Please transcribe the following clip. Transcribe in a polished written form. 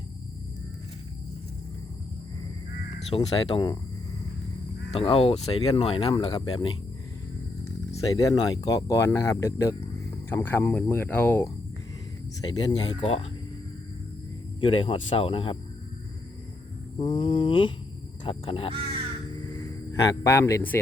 สงสัยต้องเอาไส้เดือนหน่อยนำแหละครับ แบบนี้ ไส้เดือนหน่อยเกาะก่อนนะครับ เดิกๆ ค่ำๆ มืดๆ เอาไส้เดือนใหญ่เกาะ อยู่ได้ฮอดเช้านะครับ คักขนาด ฮากปาล์มเล่นเส้น